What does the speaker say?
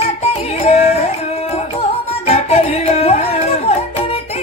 கட்டையிலே.